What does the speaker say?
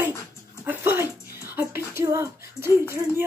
I fight! I beat you up until you turn yellow.